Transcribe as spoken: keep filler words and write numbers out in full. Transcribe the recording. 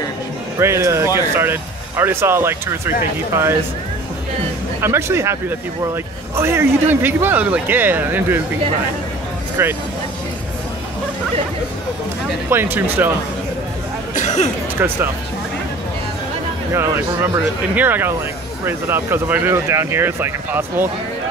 Ready to get started. I already saw like two or three Pinkie Pies. I'm actually happy that people were like, oh hey, are you doing Pinkie Pie? I'll be like, yeah, I'm doing Pinkie Pie. It's great. Playing Tombstone. It's good stuff. I gotta like remember it. In here I gotta like raise it up because if I do it down here it's like impossible.